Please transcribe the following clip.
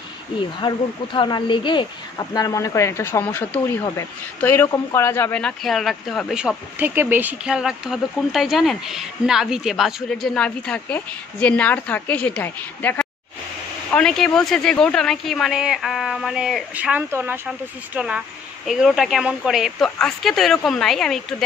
এই হাড়গোড় কোথাও না লেগে আপনার মনে করেন একটা সমস্যা তৈরি হবে। তো এরকম করা যাবে না, খেয়াল রাখতে হবে। সব থেকে বেশি খেয়াল রাখতে হবে কোনটাই জানেন? নাভিতে, বাছুরের যে নাভি থাকে, যে নাড় থাকে সেটাই। দেখা অনেকেই বলছে যে গরুটা নাকি মানে মানে শান্ত না, শান্তশিষ্ট না, এই গরুটা কেমন করে। তো আজকে তো এরকম নাই, আমি একটু।